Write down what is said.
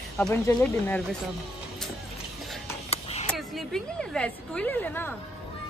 अपन चले डिनर पे सब। स्लीपिंग ले, वैसे तू ही ले लेना।